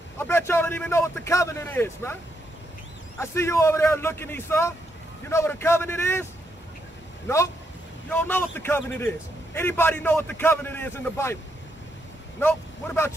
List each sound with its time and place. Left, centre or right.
0.2 s a man's voice: centre
3.2 s a man's voice: centre
7.2 s a man's voice: centre
12.4 s speech: centre